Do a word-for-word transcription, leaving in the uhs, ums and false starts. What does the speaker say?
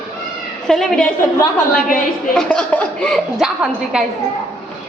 ছেলে মেয়ে আইছে জাপান থেকে, জাপান থেকে আইছে।